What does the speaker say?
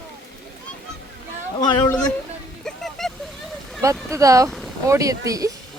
മഴ കൊള്ളുന്നത്. ബത്തുതാ ഓടിയെത്തി.